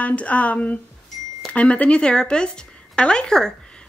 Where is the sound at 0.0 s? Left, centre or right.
Left.